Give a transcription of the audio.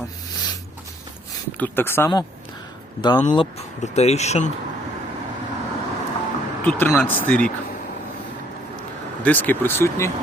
Тут так само. Dunlop, Rotation. Тут 13 рік. Диски присутні.